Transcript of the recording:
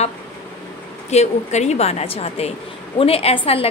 आपके वो करीब आना चाहते हैं। उन्हें ऐसा लग।